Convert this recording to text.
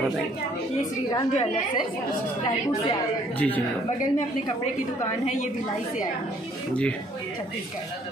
ये श्री राम ज्वेलर्स है, रायपुर से आए हैं। जी जी। बगल में अपने कपड़े की दुकान है, ये भिलाई से आए हैं। जी। छत्तीसगढ़।